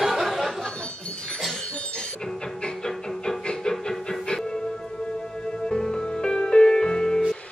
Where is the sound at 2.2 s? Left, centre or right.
Centre.